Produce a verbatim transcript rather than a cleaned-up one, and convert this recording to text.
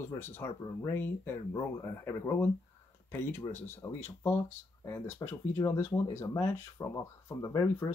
Versus Harper and Ray and Ro- uh, Erick Rowan. Paige versus Alicia Fox. And the special feature on this one is a match from, uh, from the very first.